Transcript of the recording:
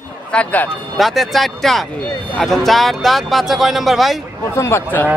চার দাঁত। দাঁতে চারটা। আচ্ছা, চার দাঁত। বাচ্চা কয় নাম্বার ভাই? প্রথম বাচ্চা।